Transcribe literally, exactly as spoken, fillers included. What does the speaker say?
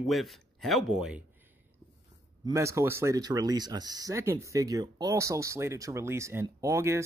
With Hellboy, Mezco is slated to release a second figure, also slated to release in August.